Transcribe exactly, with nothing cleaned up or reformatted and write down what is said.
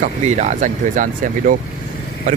Cả quý vị đã dành thời gian xem video. Và